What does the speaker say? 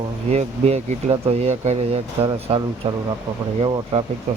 એક બે કેટલા તો એક હારે એક ધારે ચાલુ ચાલુ રાખવો પડે એવો ટ્રાફિક તો.